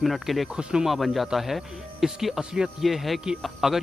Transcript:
Minute के लिए खुशनुमा बन जाता है। इसकी असलियत ये है कि अगर।